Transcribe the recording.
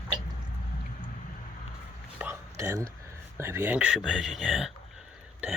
Ten największy będzie, nie?